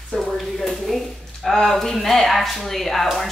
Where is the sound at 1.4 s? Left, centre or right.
Centre.